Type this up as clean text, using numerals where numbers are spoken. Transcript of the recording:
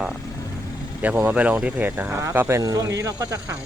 เดี๋ยวผมเอาไปลงที่เพจนะครับ ก็เป็น ช่วงนี้เราก็จะขาย